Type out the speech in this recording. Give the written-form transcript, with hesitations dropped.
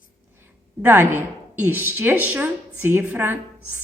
Далі, і ще що цифра.